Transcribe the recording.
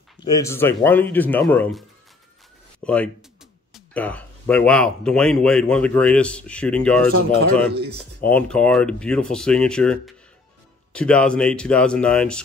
It's just like, why don't you just number them? Like, but wow, Dwyane Wade, one of the greatest shooting guards of all time. On card, beautiful signature. 2008, 2009.